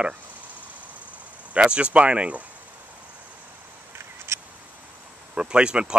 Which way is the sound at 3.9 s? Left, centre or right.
Right.